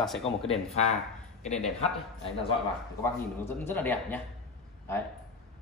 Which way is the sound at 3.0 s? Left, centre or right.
Centre.